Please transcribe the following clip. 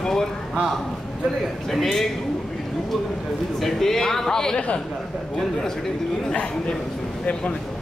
हाँ चलेगा। सेटिंग। हाँ बोलिए सर। फोन दो ना, सेटिंग दो ना।